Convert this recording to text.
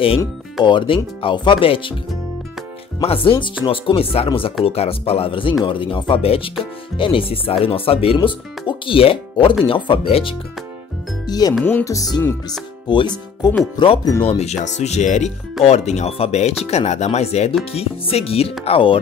em ordem alfabética. Mas antes de nós começarmos a colocar as palavras em ordem alfabética, é necessário nós sabermos o que é ordem alfabética. E é muito simples, pois, como o próprio nome já sugere, ordem alfabética nada mais é do que seguir a ordem.